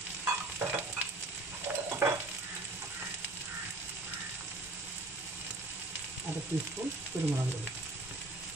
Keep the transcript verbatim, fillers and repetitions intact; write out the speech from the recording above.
അര ടീസ്പൂൺ കുരുമുളക് പൊടി.